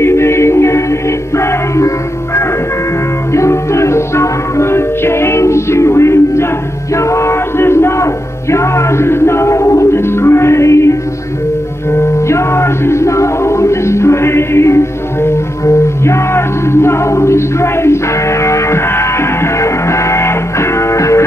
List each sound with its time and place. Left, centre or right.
0.0 s music: left
3.3 s music: left